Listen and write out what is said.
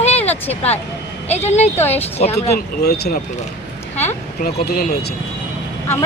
হয়ে যাচ্ছে প্রায়, এই জন্যই তো এসছি আমরা। কতজন রয়েছেন আপনারা? হ্যাঁ, আপনারা কতজন রয়েছেন? আমরা।